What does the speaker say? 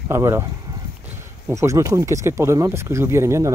Ah voilà. Bon, faut que je me trouve une casquette pour demain parce que j'ai oublié la mienne dans